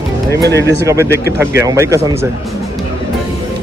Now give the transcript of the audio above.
भाई मैं लेडीज़ के कपड़े देख के थक गया हूँ भाई कसम से।